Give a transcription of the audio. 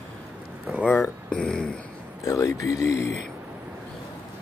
Alert. LAPD.